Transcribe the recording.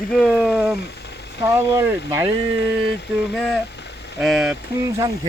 지금 4월 말쯤에 풍상.